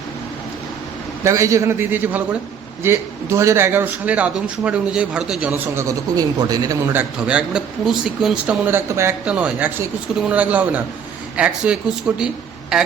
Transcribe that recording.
দেখো, এই যে এখানে দিয়ে দিয়েছি ভালো করে যে 2011 সালের আদমশুমারি অনুযায়ী ভারতের জনসংখ্যা কত, খুব ইম্পর্টেন্ট, এটা মনে রাখতে হবে। একবারে পুরো সিকোয়েন্সটা মনে রাখতে হবে, একটা নয়, 121 কোটি মনে রাখলে হবে না, 121 কোটি।